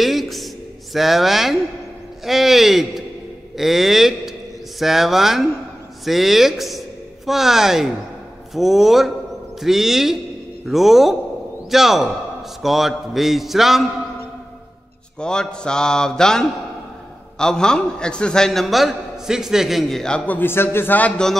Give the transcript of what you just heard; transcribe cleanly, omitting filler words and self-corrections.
6 7 8 8 7 6 5 4 3 रुक जाओ। स्कॉट विश्राम, स्कॉट सावधान। अब हम एक्सरसाइज नंबर 6 देखेंगे। आपको विसल के साथ दोनों।